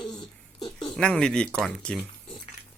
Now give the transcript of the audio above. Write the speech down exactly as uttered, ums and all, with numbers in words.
นั่งดีๆก่อนกิน